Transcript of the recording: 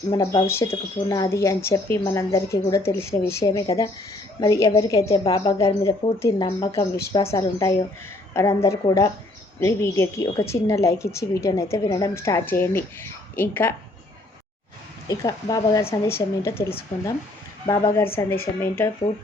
మన భవిష్యత్తుకు పునాది అని చెప్పి మనందరికీ కూడా తెలిసిన విషయమే కదా. మరి ఎవరికైతే బాబా గారి మీద పూర్తి నమ్మకం, విశ్వాసాలు ఉంటాయో వారందరూ కూడా ఈ వీడియోకి ఒక చిన్న లైక్ ఇచ్చి వీడియోని అయితే వినడం స్టార్ట్ చేయండి. ఇక బాబాగారి సందేశం ఏంటో తెలుసుకుందాం. బాబాగారి సందేశం ఏంటో.